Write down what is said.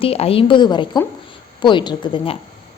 50 வரைக்கும் போயிட்டுருக்குதுங்க.